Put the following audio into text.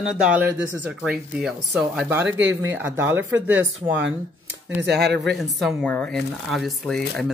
A dollar, this is a great deal. So Ibotta gave me $1 for this one. Let me see, I had it written somewhere, and obviously I